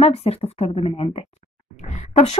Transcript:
ما بصير تفترضي من عندك. طب شو.